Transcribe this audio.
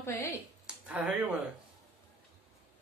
है। थाहा छ कि मलाई।